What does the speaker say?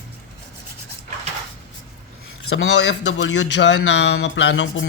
Sa mga OFW dyan na maplanong pumunta.